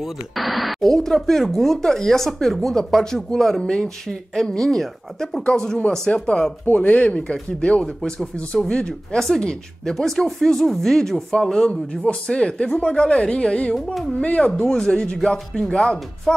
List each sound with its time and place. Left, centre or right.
0.0 s speech: centre
6.6 s speech: left
14.7 s speech: centre